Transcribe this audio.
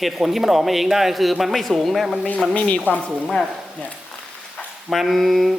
เหตุผลที่มันออกมาเองได้คือมันไม่สูงนะมันไม่มีความสูงมากเนี่ย มัน